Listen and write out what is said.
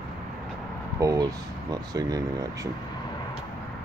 Boas, not seen any action.